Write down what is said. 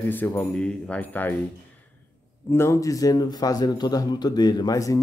Seu Valmir vai estar aí, não dizendo, fazendo toda a luta dele, mas em